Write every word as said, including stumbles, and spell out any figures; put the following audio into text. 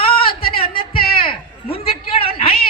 ಅಂತಾನೆ ಅನ್ನತ್ತೆ. ಮುಂದಕ್ಕೆ ಕೇಳೋ ನಾಯಿ.